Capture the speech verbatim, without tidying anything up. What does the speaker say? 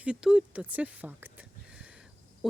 Квітують, то це факт.